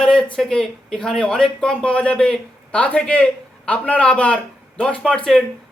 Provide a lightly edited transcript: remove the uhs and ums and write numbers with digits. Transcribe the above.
থেকে এখানে অনেক কম পাওয়া যাবে। তা থেকে আপনারা আবার 10%